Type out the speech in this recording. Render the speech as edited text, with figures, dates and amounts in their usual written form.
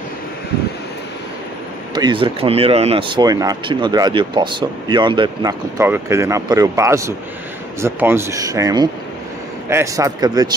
Izreklamirao je na svoj način, odradio posao i onda je nakon toga kad je napravio bazu za Ponzi šemu, e sad kad već